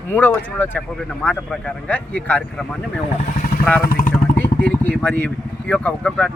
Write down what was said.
3వ వచనంలో చెప్పబడిన మాట ప్రకారంగా ఈ కార్యక్రమాన్ని మేము ప్రారంభించామండి. దీనికి మరి ఈ యొక్క ఉగ్గంపేట.